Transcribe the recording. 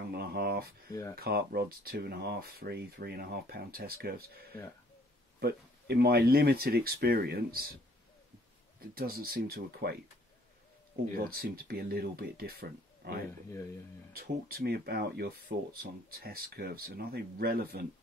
And a half. Yeah. Carp rods, 2.5, 3, 3.5 pound test curves. Yeah. But in my limited experience, it doesn't seem to equate. All rods seem to be a little bit different, right? Yeah. Talk to me about your thoughts on test curves, and are they relevant?